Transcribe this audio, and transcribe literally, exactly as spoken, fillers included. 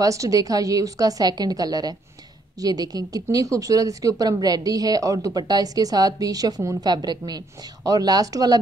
First देखा, ये उसका सेकंड कलर है। ये देखें कितनी खूबसूरत इसके ऊपर एम्ब्रॉयडरी है और दुपट्टा इसके साथ भी शिफॉन फैब्रिक में। और लास्ट वाला।